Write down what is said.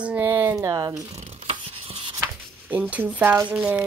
In 2000.